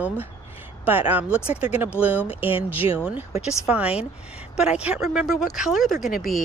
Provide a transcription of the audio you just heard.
But looks like they're gonna bloom in June, which is fine. But I can't remember what color they're gonna be.